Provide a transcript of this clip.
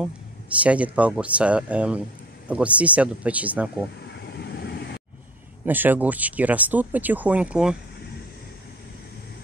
Сядет по огурца, огурцы сядут по чесноку. Наши огурчики растут потихоньку.